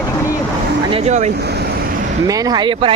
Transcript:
અને જો ભાઈ, મેન હાઈવે પર.